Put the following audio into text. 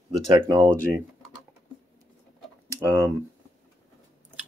the technology.